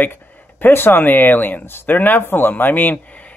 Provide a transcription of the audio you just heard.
Like, piss on the aliens. They're Nephilim. I mean,